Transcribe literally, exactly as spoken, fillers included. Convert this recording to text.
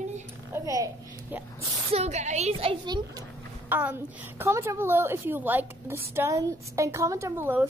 Okay, yeah. So guys, I think, um, comment down below if you like the stunts, and comment down below.